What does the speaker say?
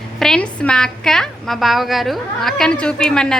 Friends, మా అక్క మా బావగారు, మా అక్కను చూపిమన్నారు.